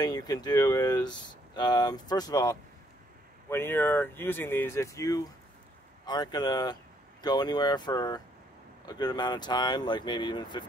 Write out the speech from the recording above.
Thing you can do is, first of all, when you're using these, if you aren't gonna go anywhere for a good amount of time, like maybe even